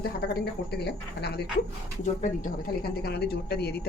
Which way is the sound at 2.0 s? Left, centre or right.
Left.